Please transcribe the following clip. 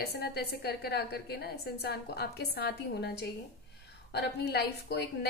ऐसे ना तैसे कर कर आकर के ना इस इंसान को आपके साथ ही होना चाहिए और अपनी लाइफ को एक।